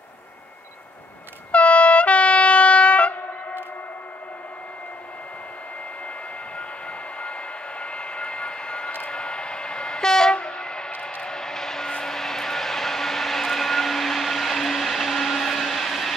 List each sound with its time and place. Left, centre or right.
1.5 s train: left
7.8 s vehicle: left; by 16.2 s centre